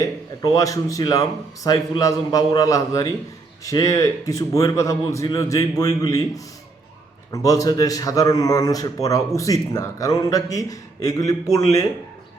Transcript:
একটা ওয়াজ শুনছিলাম, সাইফুল আজম বাবুর আল আজহারি, সে কিছু বইয়ের কথা বলছিল, যেই বইগুলি বলছে যে সাধারণ মানুষের পড়া উচিত না। কারণটা কি, এগুলি পড়লে